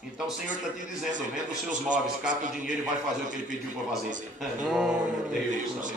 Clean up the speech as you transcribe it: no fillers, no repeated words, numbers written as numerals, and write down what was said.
Então o Senhor está te dizendo, venda os seus móveis, cata o dinheiro e vai fazer o que Ele pediu para fazer. Glória a Deus.